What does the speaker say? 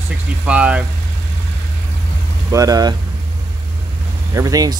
65. But everything's